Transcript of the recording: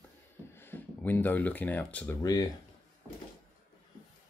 Window looking out to the rear.